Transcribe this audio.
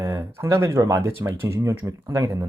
상장된 지 얼마 안 됐지만 2020년쯤에 상장이 됐는데.